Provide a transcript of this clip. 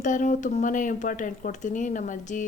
ತುಂಬಾ ಇಂಪಾರ್ಟೆಂಟ್ ಕೊಡ್ತೀನಿ. ನಮ್ಮ ಅಜ್ಜಿ.